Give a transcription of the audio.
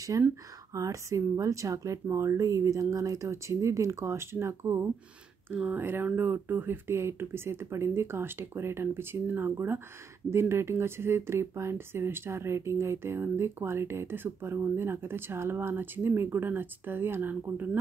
Art symbol chocolate mould ఈ విధంగానైతే వచ్చింది. దీని కాస్ట్ నాకు అరౌండ్ 258 రూపీస్ అయితే పడింది. కాస్ట్ ఎక్కువ రేట్ అనిపించింది నాకు కూడా. దీని రేటింగ్ వచ్చేసి 3.7 స్టార్ రేటింగ్ అయితే ఉంది. క్వాలిటీ అయితే సూపర్గా ఉంది. నాకైతే చాలా బాగా నచ్చింది. మీకు కూడా నచ్చుతుంది అని అనుకుంటున్నా.